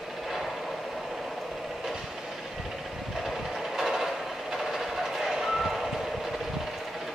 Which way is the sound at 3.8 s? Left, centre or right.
Centre.